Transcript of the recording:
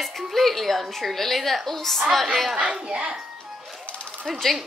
It's completely untrue, Lily. They're all slightly out. Yeah. Don't jinx.